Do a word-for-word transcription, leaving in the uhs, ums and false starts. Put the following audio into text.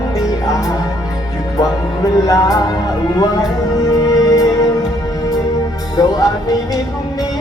ไม่อาจหยุดวันเวลาเอาไว้ เราอาจไม่มีพรุ่งนี้